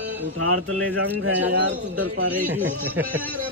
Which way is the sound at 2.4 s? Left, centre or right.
Centre.